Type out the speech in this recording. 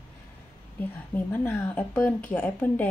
นี่ค่ะ มีมะนาวแอปเปิลเขียวแอปเปิลแด